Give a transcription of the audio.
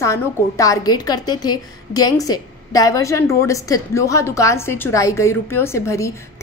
किसानों को टारगेट करते थे। गैंग से डायवर्जन रोड स्थित लोहा दुकान से चुराई गई रुपयों से भरी।